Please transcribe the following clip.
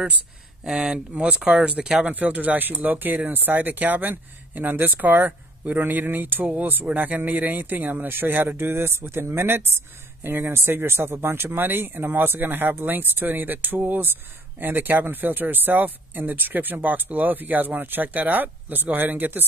And most cars, the cabin filter is actually located inside the cabin. And on this car, we don't need any tools. We're not going to need anything. And I'm going to show you how to do this within minutes. And you're going to save yourself a bunch of money. And I'm also going to have links to any of the tools and the cabin filter itself in the description box below if you guys want to check that out. Let's go ahead and get this.